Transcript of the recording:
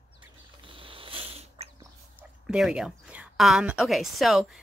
There we go. Okay, so